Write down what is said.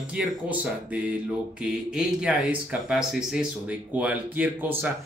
Cualquier cosa de lo que ella es capaz es eso, de cualquier cosa.